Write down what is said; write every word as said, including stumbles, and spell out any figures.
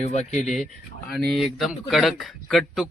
उभा केली आणि एकदम कडक कट टू.